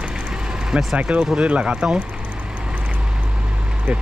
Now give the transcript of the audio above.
मैं साइकिल को थोड़ी देर लगाता हूँ।